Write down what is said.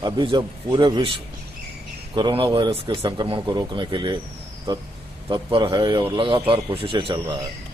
अभी जब पूरे विश्व कोरोना वायरस के संक्रमण को रोकने के लिए तत्पर है और लगातार कोशिशें चल रहा है।